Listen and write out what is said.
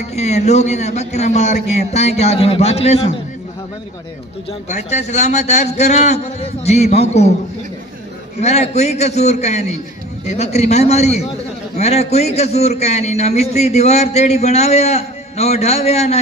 के लोग इन्हें बकरा मार के ताए क्या आगे मैं बच वेसा। बादशाह सलामत अर्ज करा। जी भौंको। मेरा कोई कसूर कह नहीं। ये बकरी मैं मारी है। मेरा कोई कसूर कह नहीं, ना मिस्त्री दीवार तेड़ी बनाविया ना ढाविया ना।